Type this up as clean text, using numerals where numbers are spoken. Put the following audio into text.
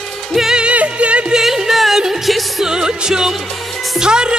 Neydi bilmem ki suçum. Sarı.